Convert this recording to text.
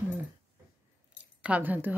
Kham thang tu.